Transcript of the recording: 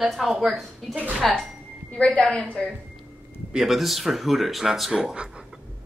That's how it works. You take a test. You write down answers. Yeah, but this is for Hooters, not school.